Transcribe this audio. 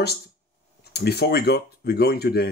First, before we go into the